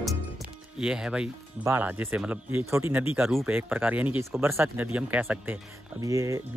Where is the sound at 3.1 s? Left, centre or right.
Centre.